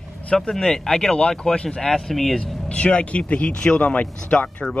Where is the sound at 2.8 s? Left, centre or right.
Left.